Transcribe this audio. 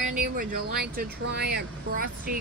Randy, would you like to try a Krusty